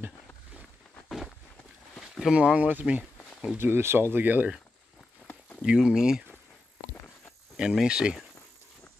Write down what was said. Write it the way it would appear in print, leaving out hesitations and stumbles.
Come along with me. We'll do this all together. You, me, and Macy.